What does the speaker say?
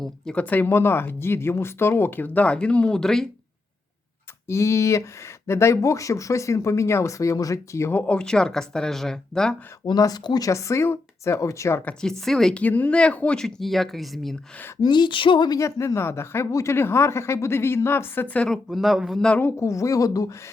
Як оцей монах, дід, йому 100 років, да, він мудрий. І не дай Бог, щоб щось він поміняв у своєму житті. Його овчарка стереже. Да? У нас куча сил, це овчарка, ті сили, які не хочуть ніяких змін. Нічого міняти не треба. Хай будуть олігархи, хай буде війна, все це на руку, вигоду.